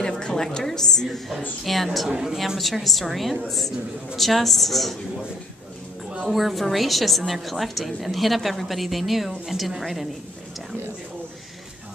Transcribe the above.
Of collectors and amateur historians just were voracious in their collecting and hit up everybody they knew and didn't write anything down.